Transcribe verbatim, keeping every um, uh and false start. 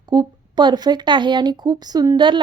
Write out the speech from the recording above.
खूप परफेक्ट आहे आणि खूप सुंदर.